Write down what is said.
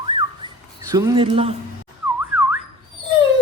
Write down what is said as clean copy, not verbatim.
ಸುಮ್ಮನಿಲ್ಲ.